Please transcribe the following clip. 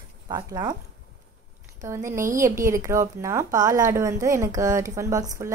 பார்க்கலாம். இப்போ வந்து நெய் எப்படி எடுக்கிறோம் அப்படின்னா, பாலாடு வந்து எனக்கு டிஃபன் பாக்ஸ் ஃபுல்லாக.